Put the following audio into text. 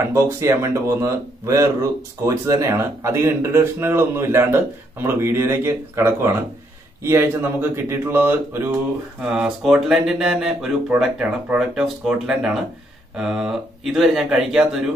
Unbox ചെയ്യാൻ വേണ്ടി പോകുന്നത് വേറൊരു സ്കോച്ച് തന്നെയാണ്. അധികം ഇൻട്രൊഡക്ഷനുകളൊന്നും ഇല്ലാണ്ട് നമ്മൾ വീഡിയോയിലേക്ക് കടക്കുവാണ്. ഈ ആഴ്ച നമുക്ക് കിട്ടിയിട്ടുള്ളത് ഒരു സ്കോട്ട്ലാൻഡിന്റെ തന്നെ ഒരു പ്രൊഡക്റ്റ് ആണ്. പ്രൊഡക്റ്റ് ഓഫ് സ്കോട്ട്ലാൻഡ് ആണ്. ഇതുവരെ ഞാൻ കഴിക്കാത്തൊരു